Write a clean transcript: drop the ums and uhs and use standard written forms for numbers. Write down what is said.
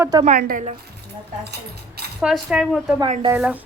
होतं मांडायला, first time होतं मांडायला.